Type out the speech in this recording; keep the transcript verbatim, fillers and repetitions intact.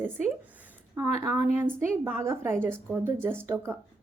చేసి ఆనియన్స్ని బాగా ఫ్రై చేసుకోవద్దు, జస్ట్ ఒక.